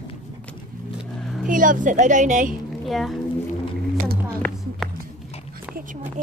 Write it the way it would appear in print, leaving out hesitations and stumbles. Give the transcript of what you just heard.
He loves it though, don't he? Yeah. Sometimes. Itching my